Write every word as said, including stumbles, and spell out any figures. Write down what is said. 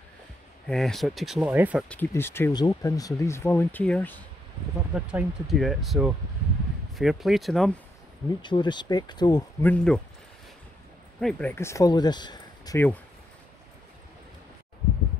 Uh, so it takes a lot of effort to keep these trails open, so these volunteers give up their time to do it, so fair play to them. Mucho respecto mundo. Right, Breck, let's follow this trail.